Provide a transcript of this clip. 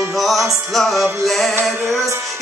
Lost love letters.